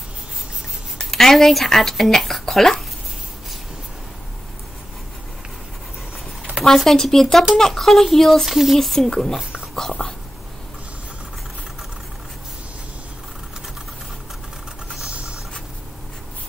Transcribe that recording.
I'm going to add a neck collar. Mine's going to be a double neck collar, yours can be a single neck collar.